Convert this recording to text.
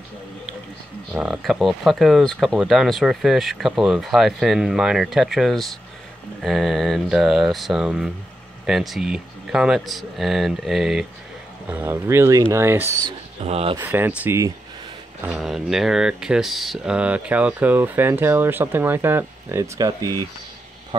A couple of plecos, a couple of dinosaur fish, a couple of high fin minor tetras, and some fancy comets, and a really nice fancy Nericus calico fantail or something like that. It's got the